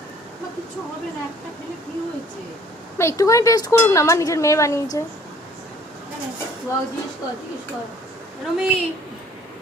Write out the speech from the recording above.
মা, কিচ্ছু হবে না, একটা খেলে কি হয়েছে? মা, একটুখানি টেস্ট করুক না, আমার নিজের মেয়ে বানিয়েছে। জিজ্ঞেস কর, জিজ্ঞেস কর। রুমি।